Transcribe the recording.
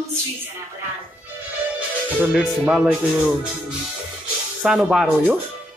Hotel leads हिमालयको यो सानो बार हो यो।